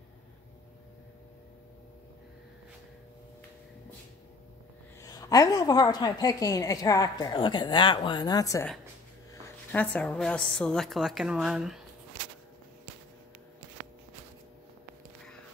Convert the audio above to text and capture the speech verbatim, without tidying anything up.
I would have a hard time picking a tractor. Look at that one. That's a, that's a real slick looking one.